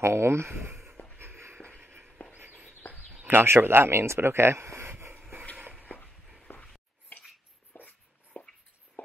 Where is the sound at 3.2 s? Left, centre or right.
Right.